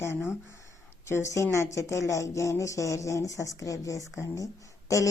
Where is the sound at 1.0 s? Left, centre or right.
Left.